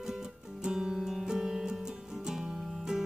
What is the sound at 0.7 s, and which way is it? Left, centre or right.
Music, centre.